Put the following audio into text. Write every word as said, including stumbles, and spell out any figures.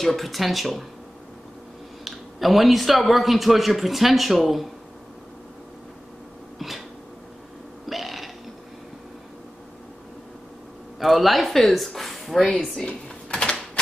Your potential. And when you start working towards your potential, man, oh, life is crazy.